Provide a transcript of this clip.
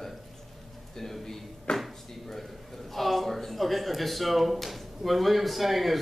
Then it would be steeper at the top part. Okay, so what William's saying is.